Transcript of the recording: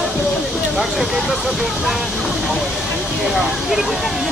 Takže mějte se pěkně.